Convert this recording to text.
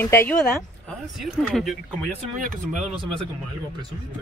Te ayuda. Ah, cierto. Yo, como ya estoy muy acostumbrado, no se me hace como algo presumir.